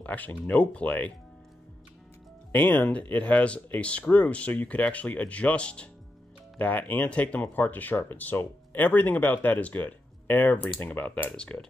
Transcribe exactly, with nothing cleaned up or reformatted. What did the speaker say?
Actually, no play. And it has a screw so you could actually adjust that and take them apart to sharpen. So everything about that is good. Everything about that is good.